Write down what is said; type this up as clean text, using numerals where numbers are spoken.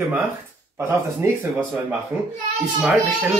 Gemacht. Pass auf, das nächste, was wir machen, ist mal, wir stellen